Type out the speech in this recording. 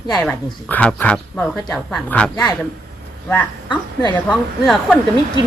ยายว่าจังซี่ ครับครับ บอกเขาเจ้าฟัง ครับ ยายก็ว่าเอ้าเนื้อเจ้าของเนื้อคนก็มีกิน